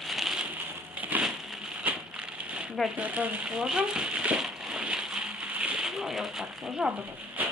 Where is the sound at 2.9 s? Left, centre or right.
Centre.